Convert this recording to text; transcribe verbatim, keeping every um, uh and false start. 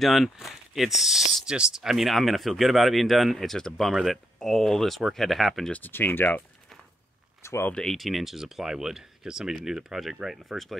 Done. It's just, I mean, I'm gonna feel good about it being done. It's just a bummer that all this work had to happen just to change out twelve to eighteen inches of plywood because somebody didn't do the project right in the first place.